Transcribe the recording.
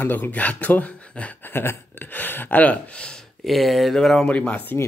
Col gatto. Allora, dove eravamo rimasti?